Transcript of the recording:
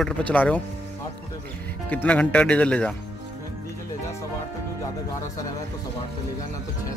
पे चला रहे हो? 8 फुटे पे। कितना घंटा डीजल ले जा? डीजल ले जा 8.25 तक, जो ज़्यादा गारा सा रहा है तो 8.25 तक ले जा, ना तो 6।